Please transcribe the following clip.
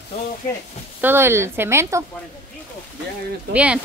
¿Todo qué? Todo el cemento. 45. Bien, ahí está. Bien.